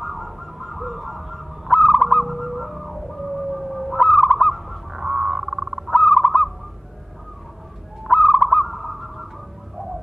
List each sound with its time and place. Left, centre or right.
0.0 s a sound: centre
1.8 s fowl: centre
2.2 s a sound: centre
3.5 s fowl: centre
5.9 s owl: centre
8.1 s owl: centre